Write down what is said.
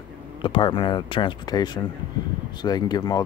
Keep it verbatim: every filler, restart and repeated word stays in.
Department of Transportation, so they can give them all.